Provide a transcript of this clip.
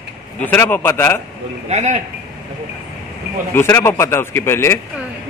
दूसरा पप्पा था? नहीं, दूसरा पप्पा था उसके पहले।